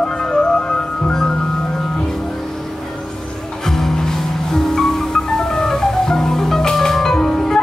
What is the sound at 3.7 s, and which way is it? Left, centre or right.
Music, centre.